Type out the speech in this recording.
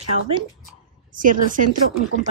Calvin. Cierra el centro, un compartimento.